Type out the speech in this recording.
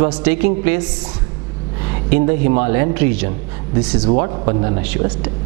Was taking place in the Himalayan region. This is what Vandana Shiva.